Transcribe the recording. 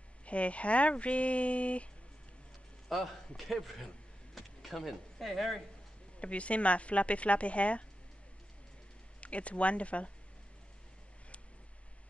Hey, Harry. Gabriel, come in. Hey, Harry. Have you seen my floppy, floppy hair? It's wonderful.